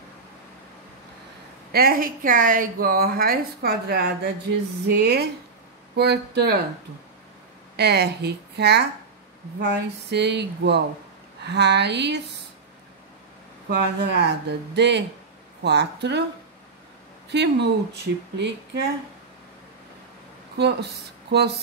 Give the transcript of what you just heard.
RK é igual a raiz quadrada de Z, portanto, RK vai ser igual a raiz quadrada de 4, que multiplica.